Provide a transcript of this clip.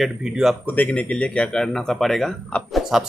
Video आपको देखने के लिए क्या करना पड़ेगा, आप।